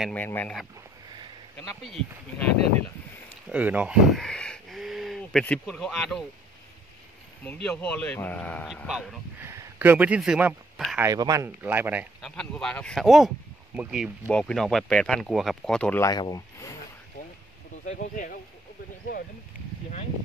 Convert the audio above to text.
แม่นแม่นแม่นครับ ก็นับไปอีกถึง 5 เดือนนี่แหละ เออเนาะ โอ้ เป็น 10 คนเขาอาโดหมองเดียวพอเลย คิดเป่าเนาะ เครื่องเบนซินซื้อมาขายประมาณหลายปานใด 3,000 กว่าบาทครับ โอ้ เมื่อกี้บอกพี่น้องไป 8,000 กว่าครับ ขอโทษหลายครับผม ของมอเตอร์ไซค์ของแท้ครับ เอาไปพวกนั้นสิหาย